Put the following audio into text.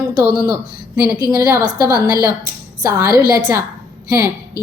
തോന്നുന്നു. നിനക്കിങ്ങനൊരു അവസ്ഥ വന്നല്ലോ. സാരമില്ല അച്ഛാ.